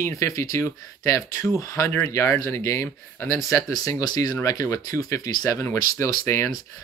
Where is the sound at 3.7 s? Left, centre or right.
Left.